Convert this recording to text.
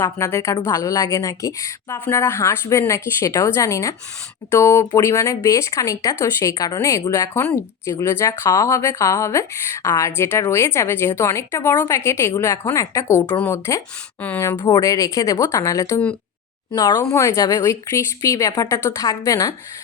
আপনাদের কারো ভালো লাগে নাকি বা আপনারা হাসবেন নাকি সেটাও জানি না। তো পরিমাণে বেশ খানিকটা, তো সেই কারণে এগুলো এখন যেগুলো যা খাওয়া হবে খাওয়া হবে, আর যেটা রয়ে যাবে যেহেতু অনেকটা বড় প্যাকেট, এগুলো এখন একটা কৌটোর মধ্যে ভরে রেখে দেবো, তা নাহলে তো নরম হয়ে যাবে, ওই ক্রিস্পি ব্যাপারটা তো থাকবে না।